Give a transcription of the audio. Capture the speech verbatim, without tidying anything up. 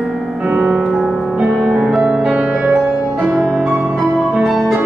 (no speech)